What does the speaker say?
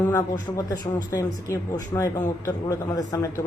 নমুনা প্রশ্নপত্রের সমস্ত এমসিকিউ প্রশ্ন এবং উত্তরগুলো তোমাদের সামনে তুলে।